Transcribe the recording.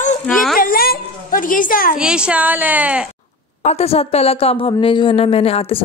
ये चल और ये शाल है। आते साथ पहला काम हमने जो है ना, मैंने आते साथ।